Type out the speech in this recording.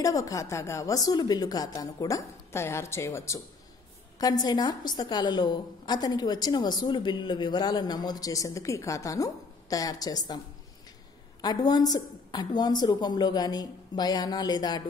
7వ ఖాతాగా వసూలు బిల్లు ఖాతాను కూడా తయారు చేయవచ్చు. కన్సైనార్ పుస్తకాలలో అతనికి వచ్చిన వసూలు బిల్లుల వివరాలను నమోదు చేసేందుకు ఈ ఖాతాను తయారు చేస్తాం. అడ్వాన్స్ రూపంలో కానీ బయానా లేదా